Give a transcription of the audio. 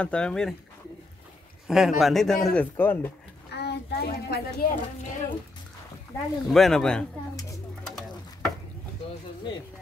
También, mire. Juanita no se esconde. Ah, está bien, cualquiera. Dale. Bueno, pues.